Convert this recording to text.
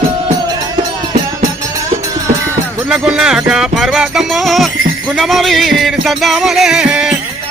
గున్న గున్నగా పర్వతము గున్నమావిడి సందామలే.